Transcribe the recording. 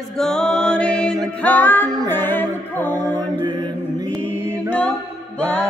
Gone in the cotton and the corn didn't need nobody.